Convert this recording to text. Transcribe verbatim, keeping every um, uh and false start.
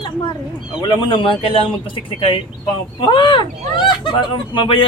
Mare. Ah, wala mo naman, kailangan magpasiksi kay Papa. Baka mabaya.